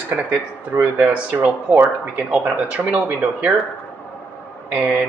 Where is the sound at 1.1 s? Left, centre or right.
Right.